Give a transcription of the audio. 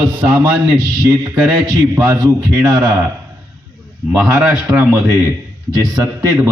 सामान्य शेतकऱ्याची बाजू घेणारा महाराष्ट्रामध्ये जे सत्तेत.